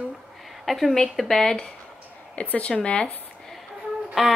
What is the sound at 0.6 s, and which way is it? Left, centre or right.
Speech, centre.